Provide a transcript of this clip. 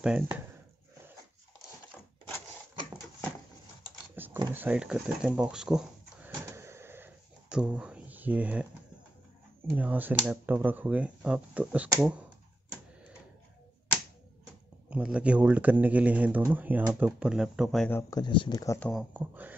Pad, इसको भी side कर देते हैं बॉक्स को। तो ये है, यहाँ से लैपटॉप रखोगे आप तो इसको मतलब कि होल्ड करने के लिए है दोनों। यहाँ पे ऊपर लैपटॉप आएगा आपका, जैसे दिखाता हूँ आपको।